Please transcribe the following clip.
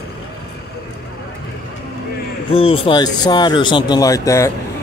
Brews like cider or something like that.